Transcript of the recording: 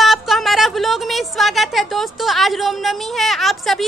आपको हमारा व्लॉग में स्वागत है दोस्तों। आज रामनवमी है, आप सभी।